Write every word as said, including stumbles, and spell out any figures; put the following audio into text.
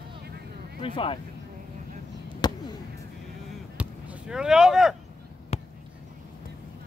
Three five. Push early over.